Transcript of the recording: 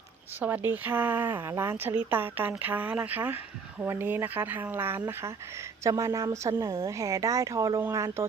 สวัสดีค่ะ ร้านชลิตาการค้านะคะ วันนี้นะคะทางร้านนะคะ จะมานำเสนอแห่ได้ทอโรงงานตัว